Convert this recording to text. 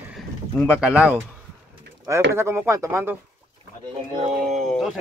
Un bacalao. A ver, ¿pesa como cuánto, mando? Como